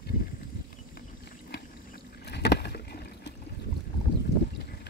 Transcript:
(no speech)